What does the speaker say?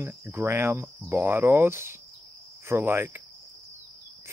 Gram bottles for like